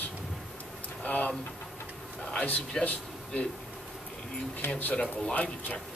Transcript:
I suggest that you can't set up a lie detector.